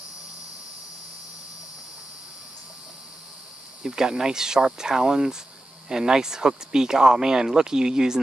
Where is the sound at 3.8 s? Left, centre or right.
Centre.